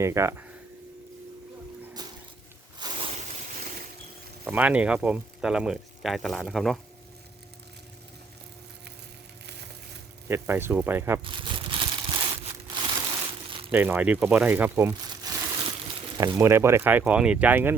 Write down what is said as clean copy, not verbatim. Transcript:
นี่ก็ ประมาณนี้ครับผมแต่ละมื้อจ่ายตลาดนะครับเนาะ เฮ็ดไปสู่ไปครับ ได้หน่อยดีกว่าบ่ได้ครับผม คันมื้อใดบ่ได้ขายของนี่จ่ายเงิน